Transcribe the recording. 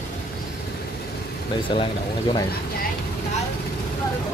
Đây xà lan đậu ngay chỗ này.